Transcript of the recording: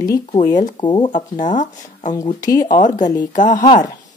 कोयल को अपना अंगूठी और गले का हार।